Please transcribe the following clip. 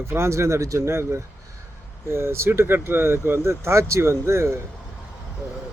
பிரான்ஸ்லேருந்து அடிச்சோன்னா இந்த சீட்டு கட்டுறதுக்கு வந்து தாச்சி வந்து.